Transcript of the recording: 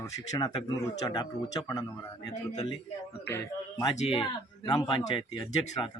ಶಿಕ್ಷಣ ತಜ್ಞರು ಡಾಕ್ಟರ್ ಹುಚ್ಚಪ್ಪಣ್ಣನವರ ನೇತೃತ್ವದಲ್ಲಿ ಮತ್ತು ಮಾಜಿ ಗ್ರಾಮ ಪಂಚಾಯತಿ ಅಧ್ಯಕ್ಷರಾದ.